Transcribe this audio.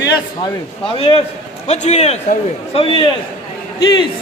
22, 22, 25, 26, 30.